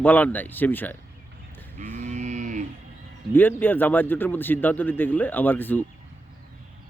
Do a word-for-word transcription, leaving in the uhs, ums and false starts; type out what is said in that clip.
বলার নাই সে বিষয়ে। বিএনপি আর জামায়াত জোটের মধ্যে সিদ্ধান্ত নিতে গেলে আমার কিছু।